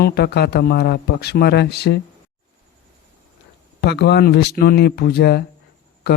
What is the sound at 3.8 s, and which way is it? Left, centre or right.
Speech, left.